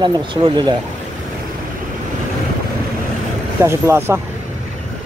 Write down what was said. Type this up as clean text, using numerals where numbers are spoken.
نوصلوا كاش بلاصة.